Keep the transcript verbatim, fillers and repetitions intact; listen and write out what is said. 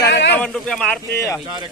એકાવન રૂપિયા મારતી.